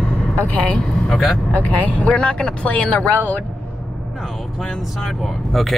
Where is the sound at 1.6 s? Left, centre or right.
Left.